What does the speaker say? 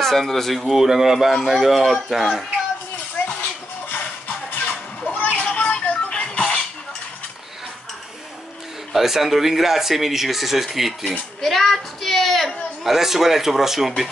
Alessandro Segura con la panna cotta. Alessandro, ringrazia i medici che si sono iscritti. Grazie. Adesso qual è il tuo prossimo obiettivo?